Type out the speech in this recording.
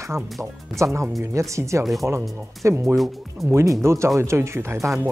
差唔多。震撼完一次之後，你可能即係唔會每年都走去追住睇，但係。